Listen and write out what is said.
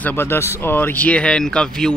ज़बरदस्त। और ये है इनका व्यू।